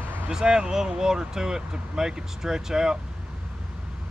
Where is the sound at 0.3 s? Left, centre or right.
Centre.